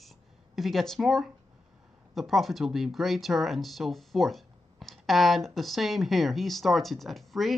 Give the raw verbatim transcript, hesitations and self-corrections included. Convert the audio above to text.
If he gets more, the profit will be greater and so forth. And the same here, he starts it at free.